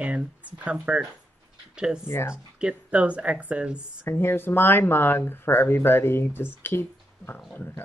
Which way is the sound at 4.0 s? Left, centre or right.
Left.